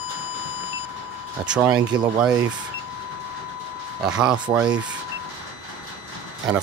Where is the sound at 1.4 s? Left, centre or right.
Centre.